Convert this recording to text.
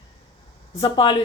Запалюйте.